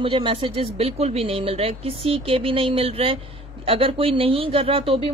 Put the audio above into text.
मुझे मैसेजेस बिल्कुल भी नहीं मिल रहे, किसी के भी नहीं मिल रहे। अगर कोई नहीं कर रहा तो भी।